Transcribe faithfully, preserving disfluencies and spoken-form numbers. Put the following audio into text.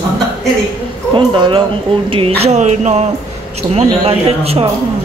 Con đợi là cô đi rồi nó chúng mình làm chết cho.